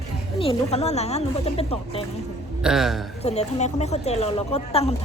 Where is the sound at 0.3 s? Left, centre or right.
Left.